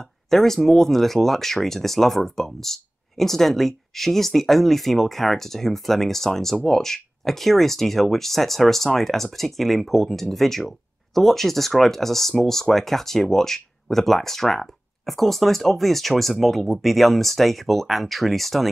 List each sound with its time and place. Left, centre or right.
0.0 s speech: centre